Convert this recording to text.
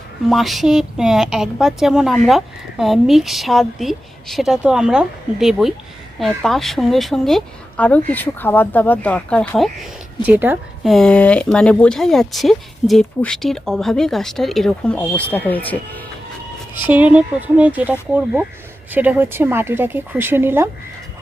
মাসে একবার যেমন আমরা মিক্স সার দিই, সেটা তো আমরা দেবই, তার সঙ্গে সঙ্গে আরও কিছু খাবার দাবার দরকার হয়, যেটা মানে বোঝা যাচ্ছে যে পুষ্টির অভাবে গাছটার এরকম অবস্থা হয়েছে। সেই জন্য প্রথমে যেটা করব সেটা হচ্ছে মাটিটাকে খুশে নিলাম।